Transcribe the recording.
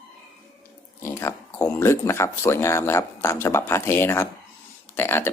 นี่ครับคมลึกนะครับ สวยงามนะครับ ตามฉบับพระเทนะครับ แต่อาจจะ